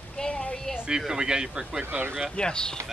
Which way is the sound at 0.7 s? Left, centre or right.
Centre.